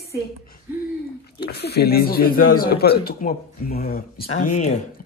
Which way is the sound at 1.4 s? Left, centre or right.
Left.